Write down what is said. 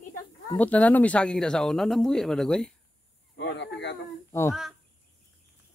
Ambot na nano may saging da sa una namuhi madagoy. Oh, nakapil ka to. Oh.